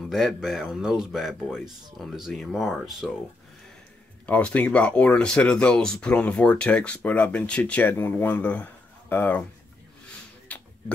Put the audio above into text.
On those bad boys on the ZMR. So I was thinking about ordering a set of those to put on the Vortex, but I've been chit-chatting with one of the